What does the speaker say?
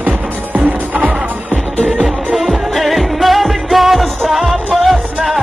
Ain't nothing gonna stop us now.